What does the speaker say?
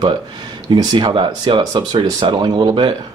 But you can see how that substrate is settling a little bit.